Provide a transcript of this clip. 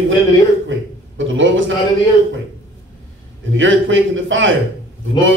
Wind and the earthquake, but the Lord was not in the earthquake. In the earthquake and the fire, the Lord.